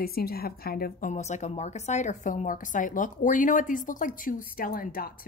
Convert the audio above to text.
They seem to have kind of almost like a marcasite or foam marcasite look. Or you know what? These look like two Stella and Dot to